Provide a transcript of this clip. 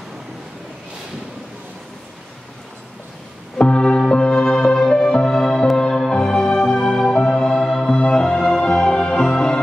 (no speech)